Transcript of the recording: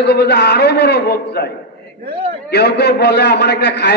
কেউ আরো বড় পদ চাই। কেউ কেউ বলে আমার একটা খায়।